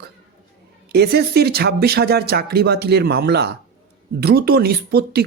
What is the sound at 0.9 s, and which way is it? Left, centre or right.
Speech, right.